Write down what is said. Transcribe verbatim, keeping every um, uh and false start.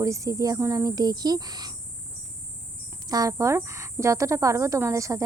পরিস্থিতি এখন আমি দেখি, তারপর যতটা পারবো তোমাদের সাথে।